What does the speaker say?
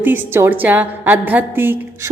চর্চা, আধ্যাত্মিক।